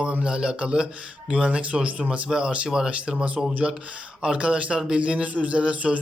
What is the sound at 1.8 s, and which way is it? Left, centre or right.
Speech, right.